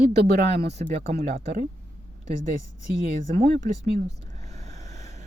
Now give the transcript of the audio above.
Ми добираємо собі акумулятори, тобто десь цією зимою плюс-мінус.